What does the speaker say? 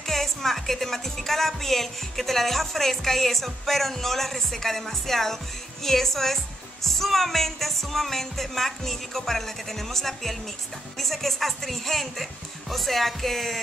Que te matifica la piel, que te la deja fresca y eso, pero no la reseca demasiado. Y eso es sumamente, sumamente magnífico para las que tenemos la piel mixta. Dice que es astringente, o sea que